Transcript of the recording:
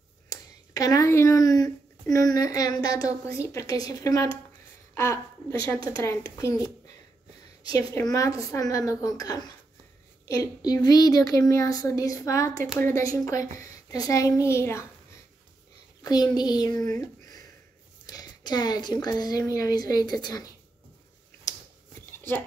Il canale non è andato così perché si è fermato a 230, quindi si è fermato, sta andando con calma. E il video che mi ha soddisfatto è quello da 56.000, quindi cioè 56.000 visualizzazioni. Cioè,